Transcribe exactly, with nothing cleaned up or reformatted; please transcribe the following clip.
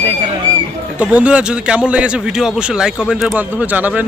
তো বন্ধুরা, যদি কেমন লেগেছে ভিডিও অবশ্যই লাইক কমেন্টের মাধ্যমে জানাবেন।